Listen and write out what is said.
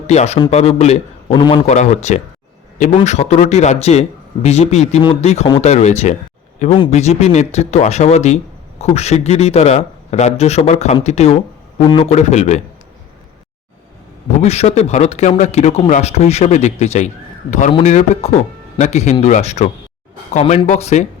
আসন পাবে বলে অনুমান করা হচ্ছে এবং 17টি রাজ্যে বিজেপি ইতিমধ্যেই ক্ষমতায় রয়েছে এবং বিজেপি নেতৃত্ব আশাবাদী খুব শিগগিরই তারা রাজ্যসভার খামতিটিও পূর্ণ করে ফেলবে। ভবিষ্যতে ভারতকে আমরা কীরকম রাষ্ট্র হিসেবে দেখতে চাই, ধর্মনিরপেক্ষ নাকি হিন্দু রাষ্ট্র? কমেন্ট বক্সে।